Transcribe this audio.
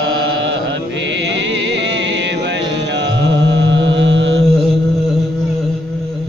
हबीब अल्लाह।